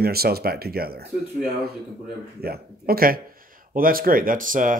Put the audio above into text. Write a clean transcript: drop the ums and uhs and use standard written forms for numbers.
Themselves back together. 2-3 hours, you can put everything back. Okay. Well, that's great. That's